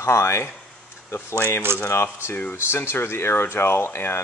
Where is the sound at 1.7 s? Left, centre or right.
Right.